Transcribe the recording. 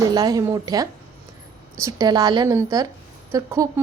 आहे मोठ्या सुट्ट्याला आल्यानंतर. तर खूप.